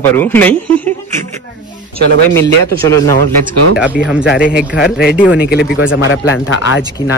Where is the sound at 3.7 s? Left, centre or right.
Centre.